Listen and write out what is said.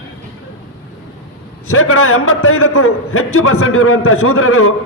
85%ಕ್ಕೂ ಹೆಚ್ಚು ಪರ್ಸೆಂಟ್ ಇರುವಂತಹ ಶೂದ್ರರು.